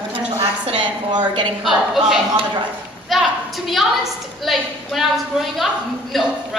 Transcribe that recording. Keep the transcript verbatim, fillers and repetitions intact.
Potential accident or getting hurt Oh, okay. um, on the drive? That, to be honest, like when I was growing up, no, right?